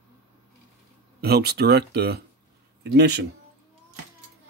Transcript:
It helps direct the ignition.